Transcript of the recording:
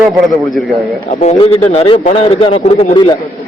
ரூபா பணத்தை பிடிச்சிருக்காங்க. அப்போ உங்ககிட்ட நிறைய பணம் இருக்கு, ஆனா கொடுக்க முடியல.